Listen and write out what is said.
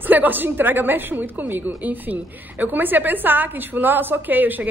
Esse negócio de entrega mexe muito comigo. Enfim, eu comecei a pensar que, tipo, nossa, ok, eu cheguei.